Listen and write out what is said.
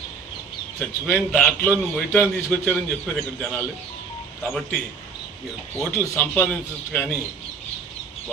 చచ్చిపోయిన దాంట్లో మొయ్యటాన్ని తీసుకొచ్చారని చెప్పారు ఇక్కడ జనాలు. కాబట్టి మీరు కోట్లు సంపాదించచ్చు కానీ.